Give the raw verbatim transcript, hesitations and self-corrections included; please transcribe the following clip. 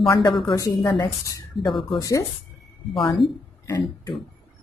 One double crochet in the next double crochets, one and two.